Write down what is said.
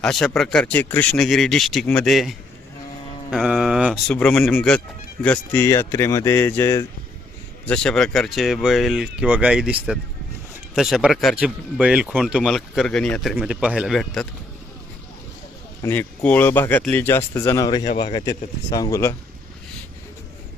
अशा प्रकारचे कृष्णगिरी डिस्ट्रिक्टमध्ये सुब्रमण्यम गस्ती यात्रेमध्ये जे जशा प्रकारचे बैल किंवा गायी दिसतात, तशा प्रकारचे बैल खोंड तुम्हाला करगणी यात्रेमध्ये पाहायला भेटतात. आणि हे कोळ भागातली जास्त जनावरं ह्या भागात येतात सांगोला.